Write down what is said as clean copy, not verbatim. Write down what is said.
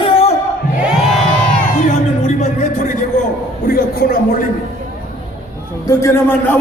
그리하면 우리만 외톨이 되고 우리가 코너 몰립니다. 늦게나마.